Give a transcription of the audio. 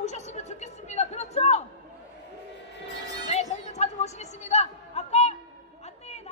오셨으면 좋겠습니다. 그렇죠? 네, 저희도 자주 모시겠습니다. 아까 안내에.